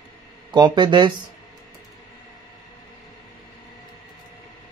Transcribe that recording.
Copy this.